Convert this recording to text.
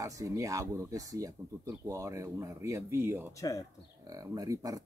Mi auguro che sia con tutto il cuore un riavvio, certo, una ripartenza.